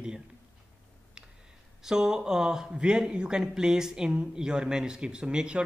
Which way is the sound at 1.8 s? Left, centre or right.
Centre.